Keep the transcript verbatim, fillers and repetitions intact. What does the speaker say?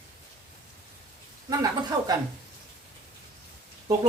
น้ำหนักมันเท่ากัน ตกลง